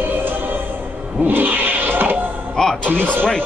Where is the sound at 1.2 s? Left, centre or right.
Right.